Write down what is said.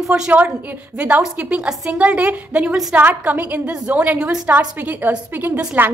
For sure, without skipping a single day, then you will start coming in this zone and you will start speaking this language.